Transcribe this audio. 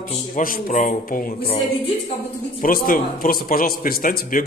Это ваше право, полное право. Вы себя ведете, как будто вы Просто, пожалуйста, перестаньте бегать.